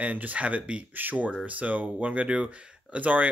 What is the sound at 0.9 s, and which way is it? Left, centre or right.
Speech, right.